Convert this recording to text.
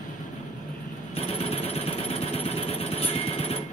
(no speech)